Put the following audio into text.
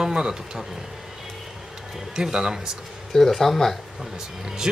まんまだと多分手札何枚ですか？手札3枚。 3枚ですよね。